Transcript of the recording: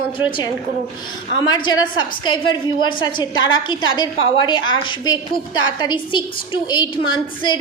মন্ত্র চ্যান্ট করুন। আমার যারা সাবস্ক্রাইবার ভিউয়ার্স আছে, তারা কি তাদের পাওয়ারে আসবে খুব তাড়াতাড়ি 6 টু 8 মান্থসের?